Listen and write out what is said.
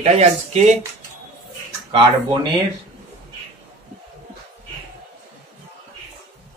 এটাই আজকে কার্বনের।